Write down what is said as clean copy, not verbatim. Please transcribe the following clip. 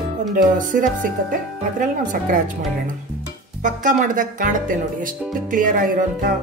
ಒಂದು ಸಿರಪ್ ಸಿಕ್ಕತ್ತೆ, ಅದರಲ್ಲಿ ನಾವು ಸಕ್ಕರೆ ಹಚ್ಚಿ ಮಾಡೋಣ. ಪಕ್ಕ ಮಾಡಿದಾಗ ಕಾಣುತ್ತೆ ನೋಡಿ ಎಷ್ಟು ಕ್ಲಿಯರ್ ಆಗಿರೋಂಥ.